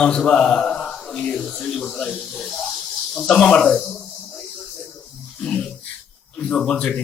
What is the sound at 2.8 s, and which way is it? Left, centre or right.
Speech, centre.